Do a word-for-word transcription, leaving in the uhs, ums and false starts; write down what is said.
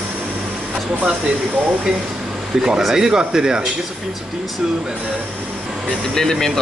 Jeg tror faktisk, det, det går okay. Det går da rigtig godt, det der. Det er ikke så fint som din side, men øh, det, det bliver lidt mindre.